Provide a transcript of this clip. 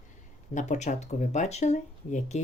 На початку ви бачили, який